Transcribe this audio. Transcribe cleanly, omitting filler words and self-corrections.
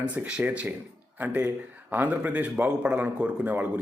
ఫ్రెండ్స్కి షేర్ చేయండి. అంటే ఆంధ్రప్రదేశ్ బాగుపడాలని కోరుకునే వాళ్ళ గురించి.